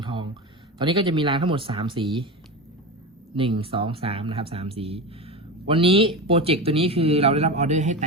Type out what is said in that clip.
ทอง ตอนนี้ก็จะมีรางทั้งหมด 3 สี 1 2 3 นะครับ 3 สี วันนี้โปรเจกต์ตัวนี้คือเราได้รับออเดอร์ให้แต่